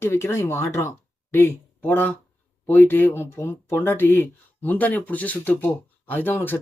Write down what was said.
வைக்கிறான், இவன் ஆடுறான். டேய் போடா, போயிட்டு உன் பொண்டாட்டி முந்தானியை பிடிச்சி சுத்து போ, அதுதான் உனக்கு.